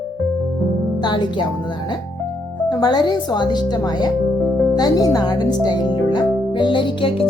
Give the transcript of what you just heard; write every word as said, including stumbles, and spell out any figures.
താളിക്കാവുന്നതാണ്. വളരെ സ്വാദിഷ്ടമായ തനി നാടൻ സ്റ്റൈലിലുള്ള വെള്ളരിക്ക.